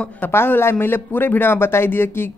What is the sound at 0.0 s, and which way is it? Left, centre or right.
Speech, left.